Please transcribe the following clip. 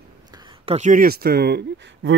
Как юрист, вы